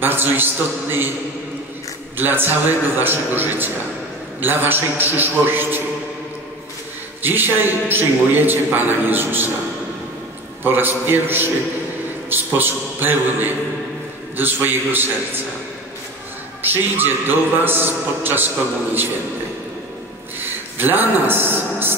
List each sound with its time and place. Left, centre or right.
0.0 s a man's voice: right
2.1 s a man's voice: right
7.2 s a man's voice: right
10.6 s a man's voice: right
16.6 s a man's voice: right
20.3 s a sound: right